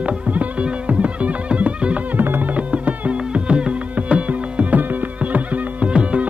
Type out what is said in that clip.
(no speech)